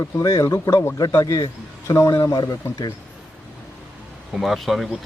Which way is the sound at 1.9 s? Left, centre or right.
Left.